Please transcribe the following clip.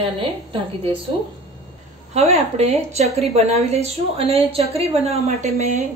આને ઢાંકી દઈશું. હવે આપણે ચકરી બનાવી લઈશું અને ચકરી બનાવવા માટે મેં